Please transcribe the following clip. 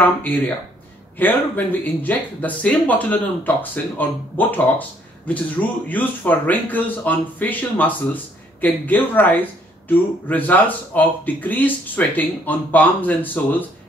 Area. Here, when we inject the same botulinum toxin or Botox, which is used for wrinkles on facial muscles, can give rise to results of decreased sweating on palms and soles.